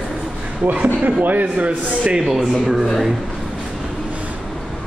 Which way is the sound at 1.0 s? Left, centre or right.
Right.